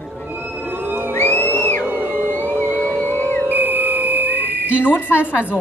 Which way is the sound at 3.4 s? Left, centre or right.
Right.